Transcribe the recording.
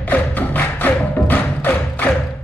(no speech)